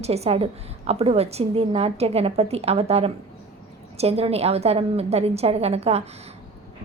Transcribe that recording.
చేశాడు. అప్పుడు వచ్చింది నాట్య గణపతి అవతారం. చంద్రుని అవతారం ధరించాడు కనుక.